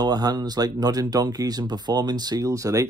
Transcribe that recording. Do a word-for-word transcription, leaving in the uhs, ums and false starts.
Our hands like nodding donkeys and performing seals at eight.